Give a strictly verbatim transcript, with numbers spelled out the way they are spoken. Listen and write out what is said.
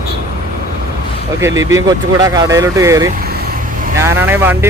Okay, ലിബിയും കൊച്ചും കൂടെ കടയിലോട്ട് കയറി. ഞാനാണെങ്കിൽ വണ്ടി.